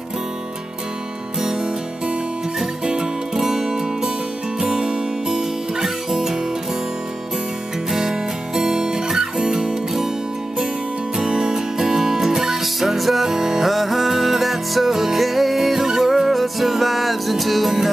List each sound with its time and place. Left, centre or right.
2.8 s music: right
7.9 s music: centre
11.2 s music: centre